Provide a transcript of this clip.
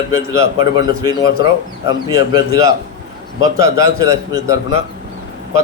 అభ్యర్థిగా కడుబండి శ్రీనివాసరావు, ఎంపీ అభ్యర్థిగా బొత్స ఝాన్సీ లక్ష్మి తరఫున.